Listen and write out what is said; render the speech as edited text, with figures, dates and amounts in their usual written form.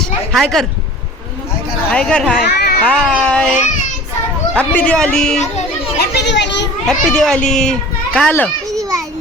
हाय कर, हाय कर, hi hi. Happy Diwali. Happy Diwali. Happy Diwali. काय आलं?